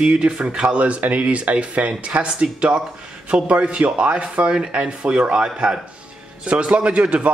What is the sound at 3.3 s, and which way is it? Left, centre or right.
Speech, right.